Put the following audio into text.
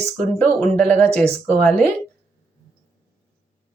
చేసుకుంటూ ఉండలుగా చేసుకోవాలి.